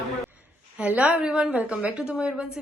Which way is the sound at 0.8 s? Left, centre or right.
Centre.